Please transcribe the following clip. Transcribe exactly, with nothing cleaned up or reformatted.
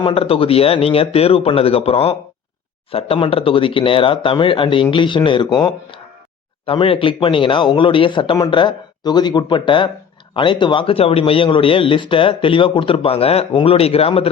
சட்டமன்ற தொகுதியை நீங்கள் தேர்வு பண்ணதுக்கப்புறம் சட்டமன்ற தொகுதிக்கு நேராக தமிழ் அண்ட் இங்கிலீஷ்னு இருக்கும். தமிழை கிளிக் பண்ணிங்கன்னா உங்களுடைய சட்டமன்ற தொகுதிக்குட்பட்ட அனைத்து வாக்குச்சாவடி மையங்களுடைய லிஸ்ட்டை தெளிவாக கொடுத்துருப்பாங்க. உங்களுடைய கிராமத்தில்.